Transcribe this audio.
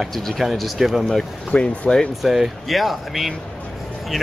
Did you kind of just give them a clean slate and say? Yeah, I mean, you